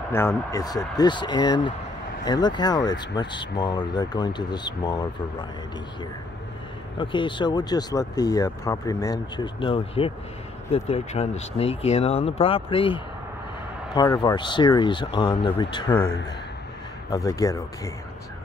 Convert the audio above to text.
Now it's at this end, and look how it's much smaller. They're going to the smaller variety here. Okay, so we'll just let the property managers know here that they're trying to sneak in on the property. Part of our series on the return of the ghetto canes.